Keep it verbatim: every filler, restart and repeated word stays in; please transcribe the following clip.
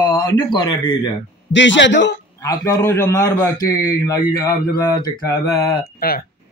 نکاره بیده. دیجه دو؟ حتی روز مربتی مگی آب دبه تکابه.